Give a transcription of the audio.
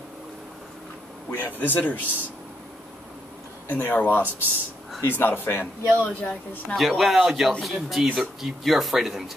We have visitors, and they are wasps. He's not a fan. Yellow jackets, not wasps. Yeah, well, you're afraid of them too.